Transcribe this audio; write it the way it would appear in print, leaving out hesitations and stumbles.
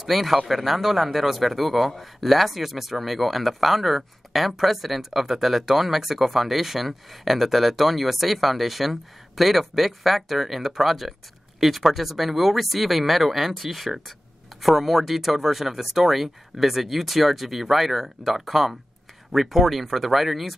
Explained how Fernando Landeros Verdugo, last year's Mr. Hormigo and the founder and president of the Teletón Mexico Foundation and the Teletón USA Foundation, played a big factor in the project. Each participant will receive a medal and t-shirt. For a more detailed version of the story, visit utrgvrider.com. Reporting for the Rider News.